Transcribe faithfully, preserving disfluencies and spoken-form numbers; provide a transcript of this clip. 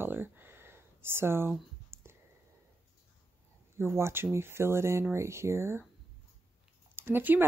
Color. So you're watching me fill it in right here. And if you